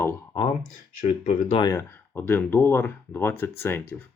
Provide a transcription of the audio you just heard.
А, що відповідає 1 долар 20 центів.